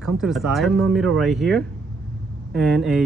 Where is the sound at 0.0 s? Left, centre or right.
Centre.